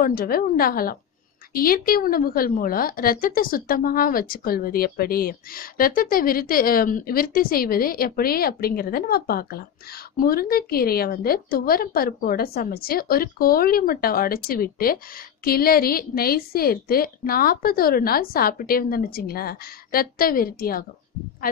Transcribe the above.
போன்றவை உண்டாகலாம். இயற்கை உணவுகள் மூலம் ரத்தத்தை சுத்தமாக வச்சுக்கொள்வது எப்படி, ரத்தத்தை விருத்தி செய்வது எப்படி அப்படிங்கிறத நம்ம பார்க்கலாம். முருங்கைக்கீரையை வந்து துவரம் பருப்போட சமைச்சு ஒரு கோழி முட்டை உடைச்சி விட்டு கிளறி நெய் சேர்த்து 41 நாள் சாப்பிட்டுட்டே இருந்தோம்னு வச்சுங்களேன், ரத்த விருத்தி ஆகும்.